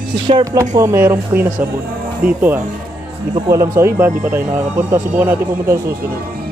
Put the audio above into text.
Si Sharp lang po merong free na sabon. Dito ah. Hindi ko po alam sa iba, di pa tayo nakakapunta. Subukan natin pumunta sa susunod.